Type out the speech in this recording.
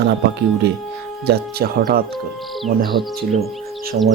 পাখি উড়ে যাচ্ছে হঠাৎ করে। মনে হচ্ছিল সময়।